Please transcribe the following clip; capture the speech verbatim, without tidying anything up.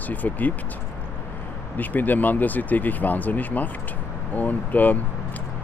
Sie vergibt. Und ich bin der Mann, der sie täglich wahnsinnig macht. Und ähm,